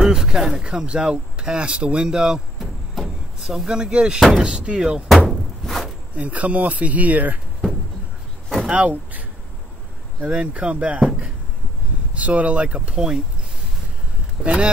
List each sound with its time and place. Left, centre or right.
0.0 s speech: centre
2.6 s a sound: centre
3.5 s speech: centre
5.6 s a sound: centre
6.1 s speech: right
8.6 s speech: right
10.3 s speech: centre
14.4 s speech: centre